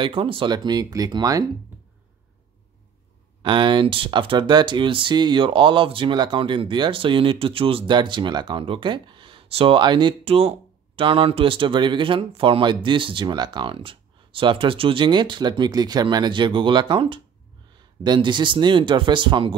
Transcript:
Icon. So let me click mine, and after that you will see your all of Gmail account in there. So you need to choose that Gmail account. Okay, so I need to turn on two-step verification for my this Gmail account. So after choosing it, let me click here, manage your Google account. Then this is new interface from